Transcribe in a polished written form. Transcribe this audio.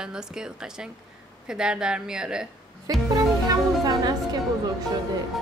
است که قشنگ پدر در میاره. فکر کنم این همون زن است که بزرگ شده.